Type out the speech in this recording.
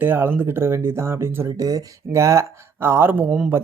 அளந்துக்கிட்டு வேண்டியதுதான் அப்படின்னு சொல்லிட்டு இங்கே ஆறுமுகமும்.